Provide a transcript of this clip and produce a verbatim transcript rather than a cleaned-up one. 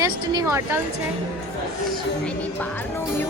નેસ્ટની hotel છે, એની બહારનો view.